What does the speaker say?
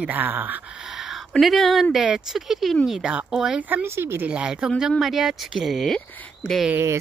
오늘은 네, 축일입니다. 5월 31일 날 동정마리아 축일. 네,